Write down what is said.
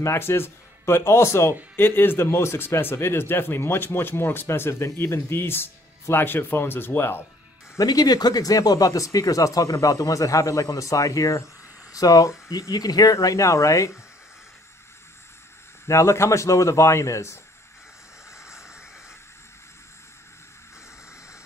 Max is, but also it is the most expensive. It is definitely much, much more expensive than even these flagship phones as well. Let me give you a quick example about the speakers I was talking about, the ones that have it like on the side here. So you can hear it right now, right? Now look how much lower the volume is.